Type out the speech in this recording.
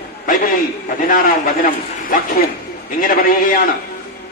ബൈബിളിൽ 16-ാം വചനം വാക്യം ഇങ്ങനെ പറയുകയാണ്.